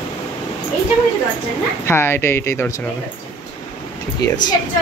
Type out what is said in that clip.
এইটা মনে হচ্ছে দরজা না? হ্যাঁ, এটাই দরজা হবে, ঠিকই আছে।